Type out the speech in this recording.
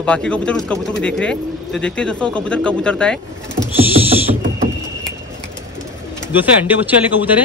बाकी कबूतर उस कबूतर को देख रहे हैं, तो देखते हैं दोस्तों कबूतर कब उतरता है। दोस्तों अंडे बच्चे वाले कबूतर है।